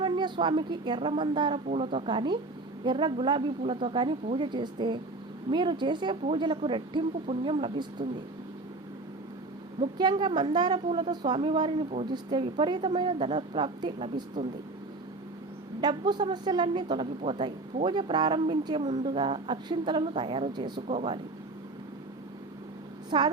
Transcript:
స్వామికి ఎర్ర మందార పూలతో కానీ ఎర్ర గులాబీ పూలతో కానీ పూజ చేస్తే మీరు చేసే పూజలకు రెట్టింపు పుణ్యం లభిస్తుంది. ముఖ్యంగా మందార పూలతో స్వామివారిని పూజిస్తే విపరీతమైన ధనప్రాప్తి లభిస్తుంది. డబ్బు సమస్యలన్నీ తొలగిపోతాయి. పూజ ప్రారంభించే ముందుగా అక్షింతలను తయారు చేసుకోవాలి.